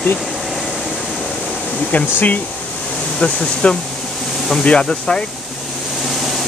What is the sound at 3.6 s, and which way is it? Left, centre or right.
Speech, left.